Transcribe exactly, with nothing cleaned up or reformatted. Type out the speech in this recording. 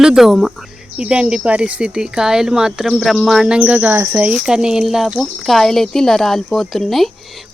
దోమ. ఇదండి పరిస్థితి. కాయలు మాత్రం బ్రహ్మాండంగా కాసాయి, కానీ ఏం లాభం, కాయలు అయితే ఇలా రాలిపోతున్నాయి.